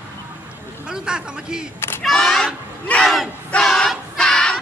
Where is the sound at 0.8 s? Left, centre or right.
Centre.